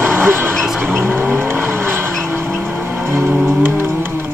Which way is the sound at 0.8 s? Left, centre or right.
Right.